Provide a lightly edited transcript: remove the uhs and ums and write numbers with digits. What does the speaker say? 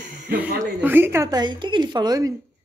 Eu falei, né? Por que que ela tá aí? O que que ele falou, menino?